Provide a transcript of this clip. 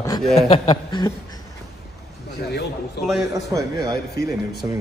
Yeah. Well, that's why I'm here. I had a feeling it was something.